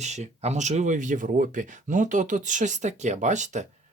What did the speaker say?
А можливо, і в Європі. Ну, то тут щось таке, бачите?